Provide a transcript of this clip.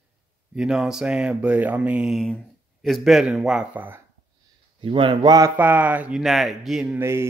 You know what I'm saying? But I mean, it's better than Wi-Fi. You running Wi-Fi, you're not getting a